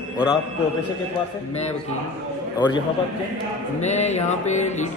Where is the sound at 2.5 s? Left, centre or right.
Centre.